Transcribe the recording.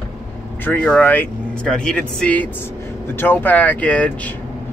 Treat you right. It's got heated seats, the tow package.